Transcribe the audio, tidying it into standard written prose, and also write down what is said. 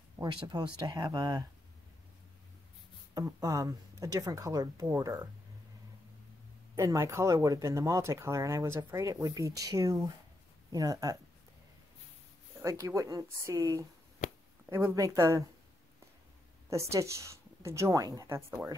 were supposed to have a different colored border. And my color would have been the multicolor, and I was afraid it would be too, you know, like you wouldn't see, it would make the stitch, the join, that's the word.